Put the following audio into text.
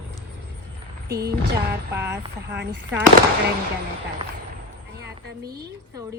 3, 4, 5, 6 आणि 7 काकड्या निघाल्या आहेत आज. आणि आता मी चवडी.